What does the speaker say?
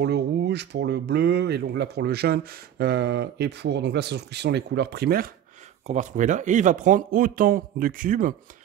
Pour le rouge, pour le bleu, et donc là pour le jaune, et pour, donc là ce sont les couleurs primaires qu'on va retrouver là. Et il va prendre autant de cubes.